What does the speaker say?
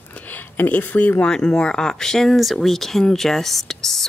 And if we want more options, we can just